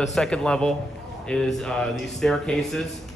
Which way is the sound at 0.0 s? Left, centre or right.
Centre.